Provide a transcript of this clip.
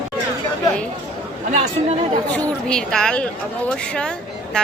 এই প্রচুর ভিড়, কাল অমাবস্যা, তার।